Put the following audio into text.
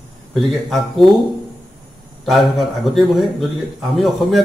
গতিকে আকৌ টাই ভাষাত আগতেই বহে। গতিকে আমি অসমীয়াত।